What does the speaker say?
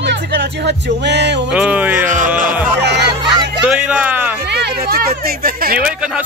每次跟他去喝酒咩？我们哎呀，对啦，你会跟他。